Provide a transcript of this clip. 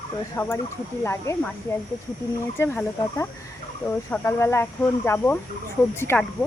তো সবারই ছুটি লাগে, মাসি আজকে ছুটি নিয়েছে, ভালো কথা। তো সকালবেলা এখন যাব সবজি কাটবো।